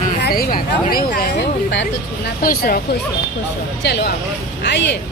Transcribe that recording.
सही बात है, बड़े हो गए हो, पैर तो छूना। खुश रहो, खुश रहो, खुश रहो। चलो आओ, आइए।